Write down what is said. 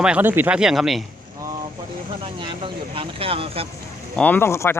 ทำไมเขาถึงปิดภาคเที่ยงครับนี่ อ๋อพอดีพนักงานต้องหยุดทานข้าวครับ อ๋อ มันต้องคอยท